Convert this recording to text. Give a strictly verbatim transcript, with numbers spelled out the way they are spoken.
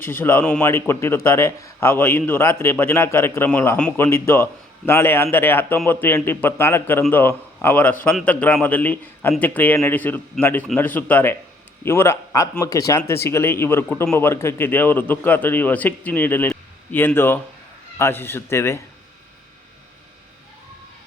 ವೀಕ್ಷಿಸಲು ಅನುವು ಮಾಡಿಕೊಟ್ಟಿರುತ್ತಾರೆ. ಹಾಗೂ ಇಂದು ರಾತ್ರಿ ಭಜನಾ ಕಾರ್ಯಕ್ರಮಗಳನ್ನು ಹಮ್ಮಿಕೊಂಡಿದ್ದು, ನಾಳೆ ಅಂದರೆ ಹತ್ತೊಂಬತ್ತು ಎಂಟು ಇಪ್ಪತ್ತ್ನಾಲ್ಕರಂದು ಅವರ ಸ್ವಂತ ಗ್ರಾಮದಲ್ಲಿ ಅಂತ್ಯಕ್ರಿಯೆ ನಡೆಸಿರು ನಡೆಸ್ ನಡೆಸುತ್ತಾರೆ. ಇವರ ಆತ್ಮಕ್ಕೆ ಶಾಂತಿ ಸಿಗಲಿ, ಇವರ ಕುಟುಂಬ ವರ್ಗಕ್ಕೆ ದೇವರು ದುಃಖ ತಡೆಯುವ ಶಕ್ತಿ ನೀಡಲಿ ಎಂದು ಆಶಿಸುತ್ತೇವೆ.